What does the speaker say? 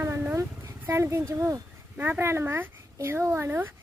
నన్ను సన్నుతించుము. నా ప్రాణమా, యెహోవాను.